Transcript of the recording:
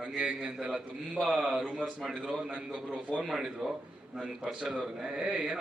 ಹಂಗೆ ಹಿಂಗೆ ಅಂತೆಲ್ಲ ತುಂಬಾ ರೂಮರ್ಸ್ ಮಾಡಿದ್ರು. ನನ್ಗೊಬ್ರು ಫೋನ್ ಮಾಡಿದ್ರು, ನನ್ ಪರಿಚಯದವ್ರನ್ನೇ, ಏ ಏನೋ.